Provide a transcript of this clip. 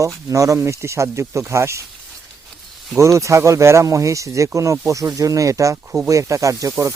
নরম মিষ্টি স্বাদযুক্ত ঘাস। গরু, ছাগল, ভেড়া, মহিষ যে কোনো পশুর জন্য এটা খুবই একটা কার্যকর।